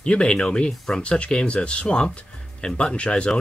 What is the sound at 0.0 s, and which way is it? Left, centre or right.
Speech, left.